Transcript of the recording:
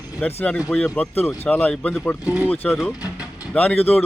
దర్శనానికి పోయే భక్తులు చాలా ఇబ్బంది పడుతూ వచ్చారు. దానికి తోడు.